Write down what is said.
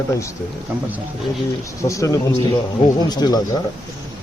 కేటాయిస్తే ఇది sustainable home stay లాగా.